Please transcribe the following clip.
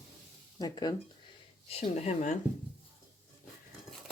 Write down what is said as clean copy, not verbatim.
Bakın. Şimdi hemen.